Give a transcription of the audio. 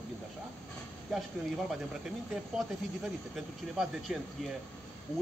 Vorbind așa, chiar și când e vorba de îmbrăcăminte, poate fi diferită. Pentru cineva decent e